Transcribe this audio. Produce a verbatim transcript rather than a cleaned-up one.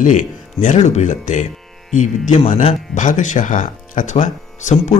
ನೆರಳು ಬೀಳುತ್ತೆ. ಈ ವಿದ್ಯಮಾನ ಭಾಗಶಃ ಅಥವಾ ಸಂಪೂರ್ಣ.